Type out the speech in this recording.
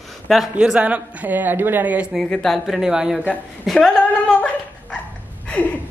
ഈ ഒരു സാധനം അടിപൊളിയാണ് ഗൈസ്. നിങ്ങൾക്ക് താല്പര്യം ഉണ്ടെങ്കിൽ വാങ്ങി വെക്കാം. വേണ്ട വേണ്ട.